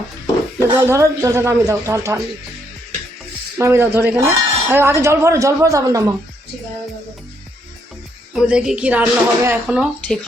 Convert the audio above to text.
জল ধরো, জলটা নামিয়ে দাও, ঢাল ঢাল নামিয়ে দাও, ধরে এখানে। আগে জল ভরো, জল ভরো, তারপর নামাও। আমি দেখি কি রান্না হবে, এখনও ঠিক।